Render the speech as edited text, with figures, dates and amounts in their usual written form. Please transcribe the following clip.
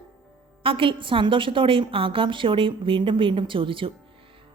അഖിൽ സന്തോഷത്തോടെയും ആകാംക്ഷയോടെയും വീണ്ടും വീണ്ടും ചോദിച്ചു.